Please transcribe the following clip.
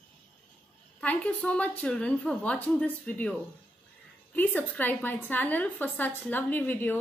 Thank you so much children for watching this video. Please subscribe my channel for such lovely videos.